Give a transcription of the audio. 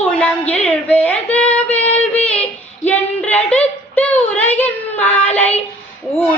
ஊனம் இல் வேத வேள்வி என்றெடுத்து உரையின் மாலை.